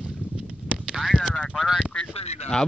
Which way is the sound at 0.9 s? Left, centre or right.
Centre.